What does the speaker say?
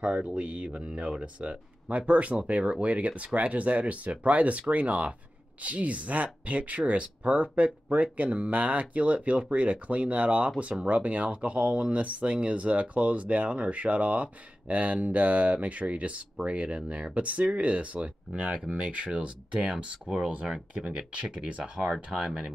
Hardly even notice it. My personal favorite way to get the scratches out is to pry the screen off. Jeez, that picture is perfect, freaking immaculate. Feel free to clean that off with some rubbing alcohol when this thing is closed down or shut off. And make sure you just spray it in there. But seriously, now I can make sure those damn squirrels aren't giving the chickadees a hard time anymore.